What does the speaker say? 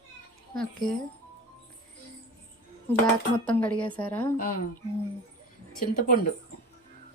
Okay, black మొత్తం కడిగేశారా? చింతపండు.